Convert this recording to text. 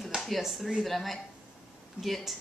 For the PS3 that I might get.